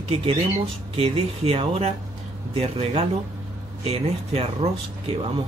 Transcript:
Que queremos que deje ahora de regalo en este arroz que vamos.